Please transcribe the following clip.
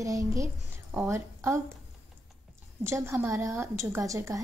रहेंगे। और अब जब हमारा जो गाजर का